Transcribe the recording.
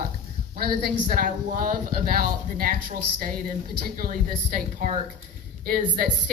One of the things that I love about the natural state, and particularly this state park, is that